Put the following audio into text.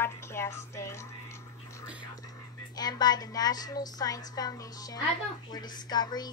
Broadcasting and by the National Science Foundation, where Discovery.